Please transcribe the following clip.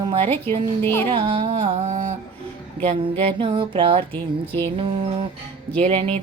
మరచుందిరా. గంగను ప్రార్థించెను జలని.